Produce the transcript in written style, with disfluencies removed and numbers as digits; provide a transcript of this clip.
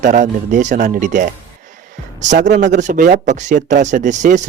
ನಿರ್ದೇಶನ ನೀಡಿದೆ. ಸಾಗರ ನಗರಸಭೆಯ ಪಕ್ಷೇತರ ಸದಸ್ಯೆ.